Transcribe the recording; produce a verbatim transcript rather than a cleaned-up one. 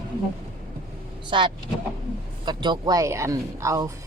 ซัดกระจกไว้อันเอา